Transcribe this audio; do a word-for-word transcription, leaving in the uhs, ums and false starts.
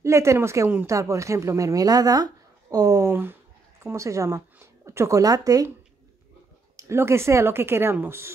Le tenemos que untar, por ejemplo, mermelada o, ¿cómo se llama? Chocolate, lo que sea, lo que queramos.